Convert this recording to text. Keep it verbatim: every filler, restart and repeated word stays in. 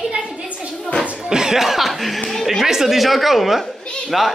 Dat je dit seizoen nog gaat scoren. Ja, ik wist dat die zou komen. Nou,